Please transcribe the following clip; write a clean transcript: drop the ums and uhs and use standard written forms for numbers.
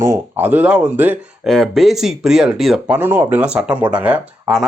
அதுதான் வந்து பேசிக் ப்ரியாரிட்டி, இதை பண்ணணும் அப்படின்லாம் சட்டம் போட்டாங்க. ஆனால்